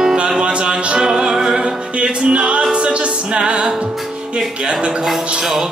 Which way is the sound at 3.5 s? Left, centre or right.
Right.